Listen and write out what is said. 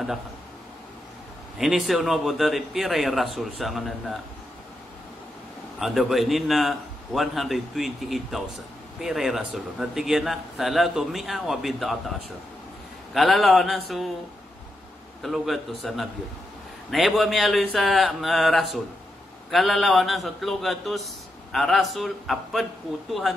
Madakl. Iniiza on o Abu Dharr, pira i rasul sangkanan a, anda ba ini na 128,000. Pira i rasul on? Na tig iyan a 300 wa bid'ata ashar. Kalalawanan so 300 a nabi on. Na aya bo a miyaaloy sa rasul. Kalalawanan so 300 a rasul a pd ko